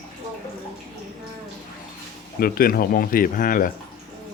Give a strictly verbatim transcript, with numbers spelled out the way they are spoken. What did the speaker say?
หกโมงสี่ห้า หนูตื่นหกโมงสี่ห้าเหรอ